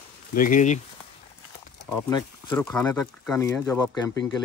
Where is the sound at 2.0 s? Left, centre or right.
Centre.